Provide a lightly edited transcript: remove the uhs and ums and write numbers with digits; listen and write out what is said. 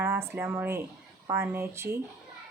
असल्यामुळे पाण्याची.